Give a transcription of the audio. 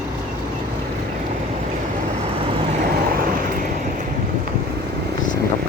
สั่งกับ